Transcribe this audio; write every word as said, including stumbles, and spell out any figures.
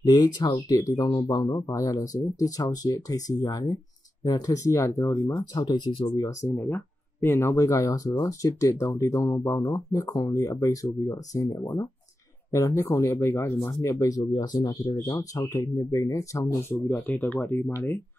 လေး ခြောက် တစ်ဒီသုံးလုံးပေါင်းတော့ဘာရလဲဆိုရင်တစ် ခြောက် ရှစ်ထိပ်စီရတယ်။အဲ့တော့ထိပ်စီရတယ်ကျွန်တော်ဒီမှာခြောက်ထိပ်စီဆိုပြီးတော့ဆင်းတယ်ဗျာ။ပြီးရင်နောက်ပိတ်ကရောဆိုတော့ရှစ် တစ် သုံးဒီသုံးလုံးပေါင်းတော့နှစ်ခွန်လေးအပိတ်ဆိုပြီးတော့ဆင်းတယ်ပေါ့နော်။အဲ့တော့နှစ်ခွန်လေးအပိတ်ကဒီမှာနှစ်အပိတ်ဆိုပြီးတော့ဆင်းတာဖြစ်တဲ့အတွက်ကြောင့်ခြောက်ထိပ်နှစ်ပိတ်နဲ့ခြောက်နှစ်ဆိုပြီးတော့တဲတကွက်ဒီမှာလေ။